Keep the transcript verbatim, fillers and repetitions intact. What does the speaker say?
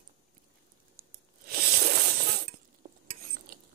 (no speech)